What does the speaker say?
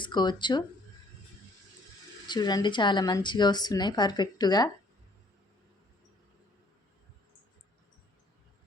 చేసుకోవచ్చు. చూడండి, చాలా మంచిగా వస్తున్నాయి పర్ఫెక్ట్గా.